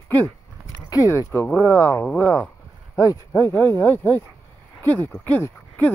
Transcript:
Kidaj, kidaj to, bravo, bravo. Ajde, ajde, ajde, ajde, ajde. Kidaj to, kidaj to, kidaj.